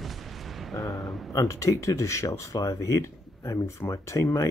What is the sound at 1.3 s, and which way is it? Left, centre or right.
Speech, left.